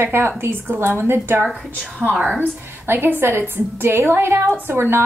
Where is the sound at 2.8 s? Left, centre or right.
Right.